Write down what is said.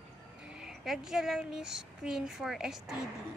Regularly screen for STD.